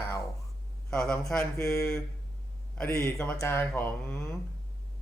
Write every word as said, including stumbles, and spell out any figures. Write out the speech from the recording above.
ข่าวข่าวสำคัญคือ อดีตกรรมการของ